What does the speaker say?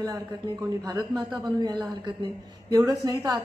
हरकत नाही, कोणी भारत माता बनून यायला हरकत नाही. एवढंच नाही तर.